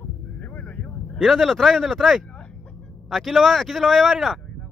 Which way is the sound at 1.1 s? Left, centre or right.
Centre.